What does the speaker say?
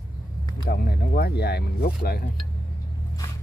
Cái cọng này nó quá dài mình rút lại thôi.